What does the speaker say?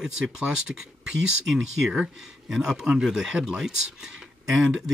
It's a plastic piece in here and up under the headlights. And the